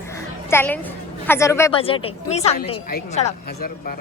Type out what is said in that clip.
Challenge, 1000 रुपये budget आहे, मी सांगते. ऐक ना. Shut up. 1000 12.